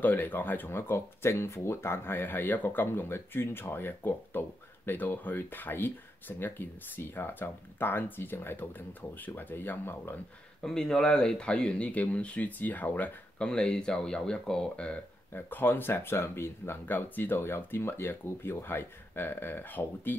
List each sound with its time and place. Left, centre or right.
0.0 s speech: left
10.6 s speech: centre
13.5 s speech: centre
15.3 s speech: left